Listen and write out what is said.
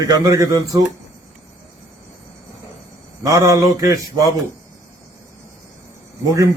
మీకు అందరికీ తెలుసు, నారా లోకేష్ బాబు ముగింపు.